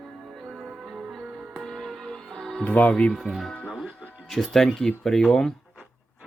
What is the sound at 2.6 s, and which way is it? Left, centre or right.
Speech, left.